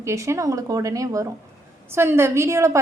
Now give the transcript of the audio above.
உங்களுக்கு உடனே வரும். ஸோ இந்த வீடியோவில்.